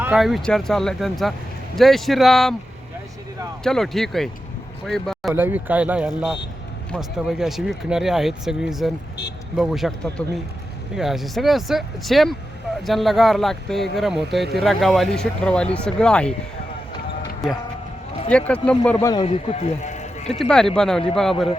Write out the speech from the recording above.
काय विचार चाललाय त्यांचा. जय श्रीराम. चलो ठीक आहे. बाला विकायला यांना मस्तपैकी अशी विकणारे आहेत सगळीजण, बघू शकता तुम्ही. ठीक आहे, असे सगळं असं सेम, ज्यांना गार लागतंय, गरम होतंय, ते रगावाली, शुटरवाली सगळं आहे. या एकच नंबर बनवली कुती, किती भारी बनवली बघा बरं.